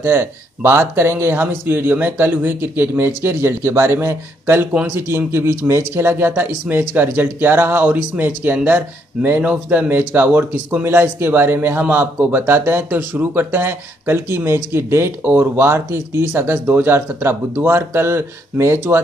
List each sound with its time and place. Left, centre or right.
0.0 s speech: right